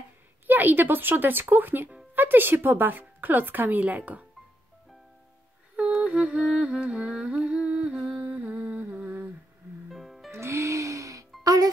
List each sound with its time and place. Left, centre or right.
0.5 s a woman's voice: right
5.8 s music: right
7.8 s humming: centre
8.3 s humming: right
9.8 s music: centre
10.3 s music: right